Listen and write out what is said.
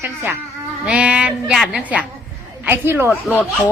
จั่งซี้ แม่น ย้านจั่งซี้ ไอ้ที่โลดโผ